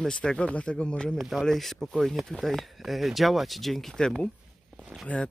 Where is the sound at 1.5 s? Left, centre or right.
Centre.